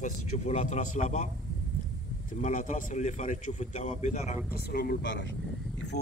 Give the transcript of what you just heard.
تشوفوا la trace là-bas، تما la trace اللي فاري تشوفوا الدعوة بيضاء راه نقص لهم ال barrage.